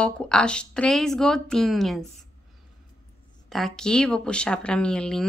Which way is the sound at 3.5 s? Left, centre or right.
Centre.